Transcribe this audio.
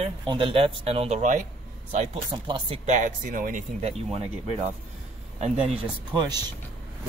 On the left and on the right. So I put some plastic bags, you know, anything that you want to get rid of. And then you just push.